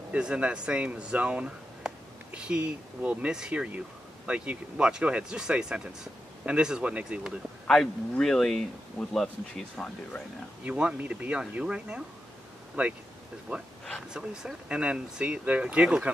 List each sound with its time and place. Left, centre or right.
0.1 s speech: centre
7.6 s speech: centre
10.6 s speech: centre
14.1 s speech: centre